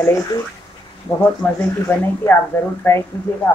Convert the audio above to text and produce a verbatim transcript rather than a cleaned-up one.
कलेजी बहुत मज़े की बनेगी, आप ज़रूर ट्राई कीजिएगा।